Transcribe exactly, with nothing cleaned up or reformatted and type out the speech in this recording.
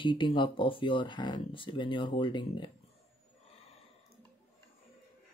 Heating up of your hands when you're holding them.